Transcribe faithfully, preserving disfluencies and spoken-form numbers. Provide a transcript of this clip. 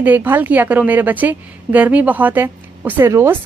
देखभाल किया करो मेरे बच्चे, गर्मी बहुत है। उसे रोज।